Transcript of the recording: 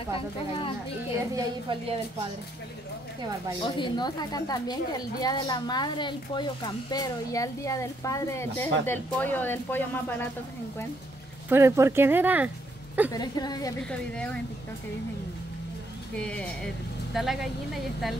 Patas de gallina. Y desde ahí fue el Día del Padre. Qué barbaridad. O si no, sacan también que el Día de la Madre el pollo campero y al Día del Padre del pollo más barato que se encuentra. ¿Pero por qué será? Pero es que no sé si has visto videos en TikTok que dicen que está la gallina y está el